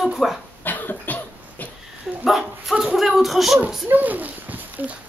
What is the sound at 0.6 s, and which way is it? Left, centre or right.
Cough, left.